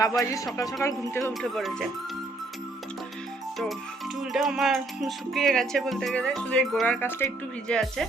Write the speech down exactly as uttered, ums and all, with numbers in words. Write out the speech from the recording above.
বাবু আজকে সকাল সকাল ঘুম থেকে উঠে পড়েছে। তো চুলটাও আমার শুকিয়ে গেছে বলতে গেলে, শুধু এই গোড়ার কাছটা একটু ভিজে আছে।